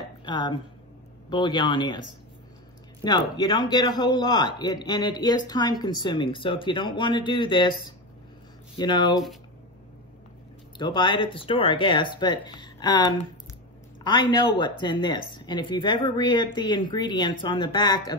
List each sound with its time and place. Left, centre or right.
0.2 s a man's voice: centre
3.0 s a man's voice: centre
8.7 s a man's voice: centre
10.8 s a man's voice: centre